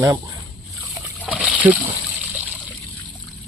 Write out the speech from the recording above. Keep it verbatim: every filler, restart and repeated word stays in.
นะครับ ชึบ